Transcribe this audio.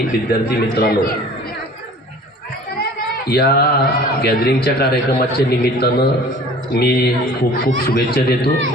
विद्यार्थी मित्रांनो, या गॅदरिंगच्या कार्यक्रमाच्या निमित्तानं मी खूप खूप शुभेच्छा देतो.